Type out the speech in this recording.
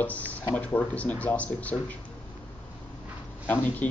How much work is an exhaustive search? How many key